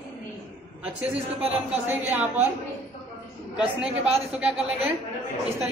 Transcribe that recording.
अच्छे से इसको पहले हम कसेंगे। यहाँ पर कसने के बाद इसको क्या कर लेंगे, इस तरीके।